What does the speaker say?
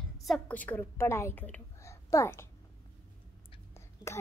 सब कुछ करो, पढ़ाई करो, पर।